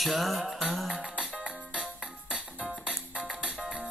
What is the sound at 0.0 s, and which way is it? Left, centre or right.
Music, centre.